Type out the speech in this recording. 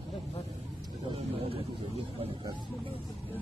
Tusaidie kufanya kazi.